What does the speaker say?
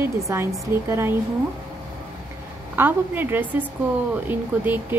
Designs लेकर आई हूँ। आप अपने ड्रेसेस को इनको देख के।